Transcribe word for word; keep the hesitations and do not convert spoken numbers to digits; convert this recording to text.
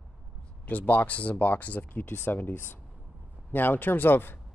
Just boxes and boxes of Q two seventies. Now, in terms of